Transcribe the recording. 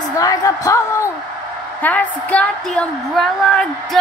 Like Apollo has got the umbrella.